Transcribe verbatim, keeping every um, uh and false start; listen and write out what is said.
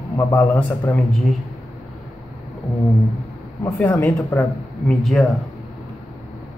Uma balança para medir, um, uma ferramenta para medir a,